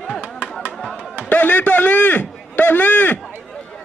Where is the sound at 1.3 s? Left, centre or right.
Left.